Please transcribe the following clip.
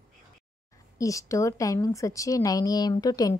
ఈ store timings వచ్చి 9 AM to 10.